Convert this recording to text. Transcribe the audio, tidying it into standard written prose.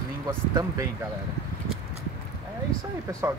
Línguas também, galera. É isso aí, pessoal.